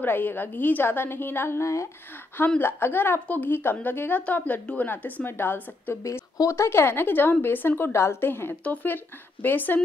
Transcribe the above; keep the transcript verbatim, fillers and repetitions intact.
घबराइएगा, घी ज़्यादा नहीं डालना है। हम अगर आपको घी कम लगेगा तो आप लड्डू बनाते समय डाल सकते हो। बेस होता क्या है ना कि जब हम बेसन को डालते हैं तो फिर बेसन।